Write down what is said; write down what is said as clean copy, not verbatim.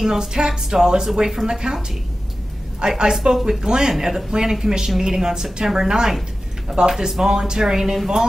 Those tax dollars away from the county. I spoke with Glenn at the Planning Commission meeting on September 9th about this voluntary and involuntary.